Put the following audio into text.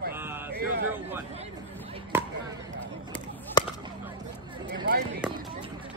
0-0-1. Hey, Riley.